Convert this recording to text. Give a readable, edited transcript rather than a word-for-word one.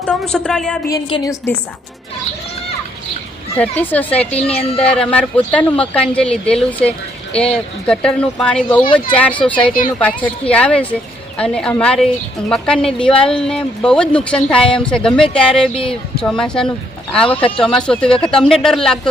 Gautam Satraliya, BNK news, Deesa. ધરતી સોસાયટીની અંદર અમારું પોતાનું મકાન જે લીધેલું છે એ ગટરનું પાણી બહુ જ ચાર સોસાયટીનું પાછળથી આવે છે અને અમારી મકાનની દિવાલને બહુ જ નુકસાન થાય એમ છે. ગમે ત્યારે બી ચોમાસાનું, આ વખત ચોમાસું હતું એ વખત અમને ડર લાગતો.